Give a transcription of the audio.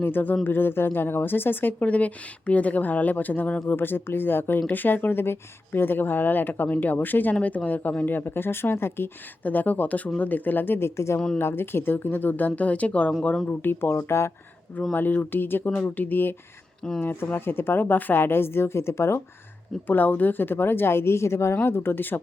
নিত্য নতুন ভিডিও দেখতে পারেন চ্যানেলকে অবশ্যই সাবস্ক্রাইব করে দেবে। ভিডিও দেখে ভালো লাগলে পছন্দ কোনো গ্রুপ আছে প্লিজ দয়া করে লিঙ্কটা শেয়ার করে দেবে। ভিডিও দেখে ভালো লাগলে একটা কমেন্টে অবশ্যই জানাবে, তোমাদের কমেন্টের অপেক্ষা সবসময় থাকি। তো দেখো কত সুন্দর দেখতে লাগছে, দেখতে যেমন লাগছে খেতেও কিন্তু দুর্দান্ত হয়েছে। গরম গরম রুটি, পরোটা, রুমালি রুটি, যে কোনো রুটি দিয়ে তোমরা খেতে পারো, বা ফ্রায়েড রাইস দিয়েও খেতে পারো, পোলাও দিয়েও খেতে পারো, যাই দিয়েই খেতে পারো না, দুটো দিয়ে সব।